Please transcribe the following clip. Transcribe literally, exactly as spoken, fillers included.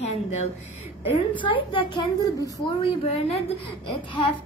Candle. Inside the candle, before we burn it, it have.